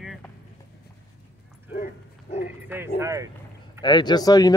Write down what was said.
He said he's tired. Hey, just so you know.